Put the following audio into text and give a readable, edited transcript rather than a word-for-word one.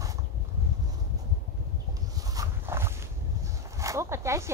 ตกกระจายเสี